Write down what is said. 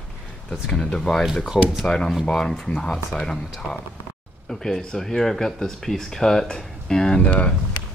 That's going to divide the cold side on the bottom from the hot side on the top. Okay, so here I've got this piece cut, and